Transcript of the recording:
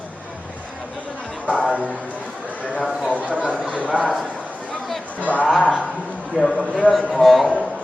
ไป นะครับของกำนันผู้ใหญ่บ้าน ฟ้า เกี่ยวกับเรื่องของ